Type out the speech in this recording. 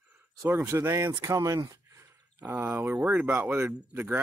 Sorghum Sudan's coming. We're worried about whether the